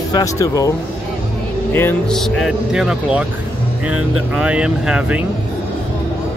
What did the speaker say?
Festival ends at 10 o'clock and I am having